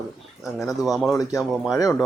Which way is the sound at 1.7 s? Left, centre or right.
Centre.